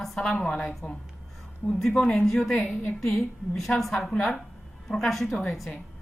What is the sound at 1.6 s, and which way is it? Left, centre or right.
A woman's voice, centre.